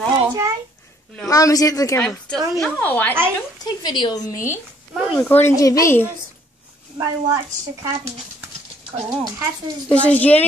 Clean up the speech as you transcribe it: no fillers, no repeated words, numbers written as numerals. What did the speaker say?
Roll. No. Mom, see the camera. No, I don't take video of me. I'm recording TV. My watch to copy. Cool. This is Jamie.